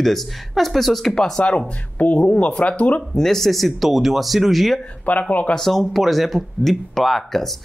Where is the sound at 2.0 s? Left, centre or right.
Left.